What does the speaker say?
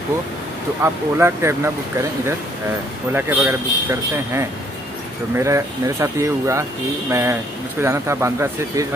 तो आप ओला कैब ना बुक करें, इधर ओला कैब अगर बुक करते हैं तो मेरे साथ ये हुआ कि मुझको जाना था बांद्रा से तेज।